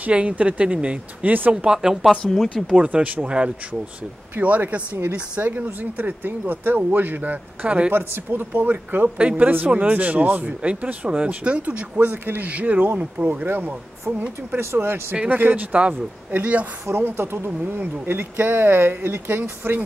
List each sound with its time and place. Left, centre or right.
0.1 s speech: right
2.6 s speech: right
4.4 s speech: right
5.5 s speech: right
7.9 s speech: right
9.2 s speech: right
14.6 s speech: right
15.2 s speech: right